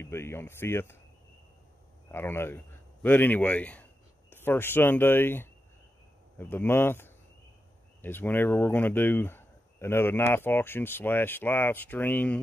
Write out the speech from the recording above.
Be on the 5th. I don't know. But anyway, the first Sunday of the month is whenever we're going to do another knife auction slash live stream.